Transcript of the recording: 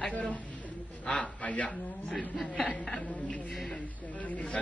Ah, para allá. Sí.